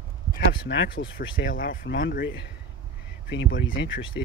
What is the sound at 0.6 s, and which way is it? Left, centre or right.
Speech, left.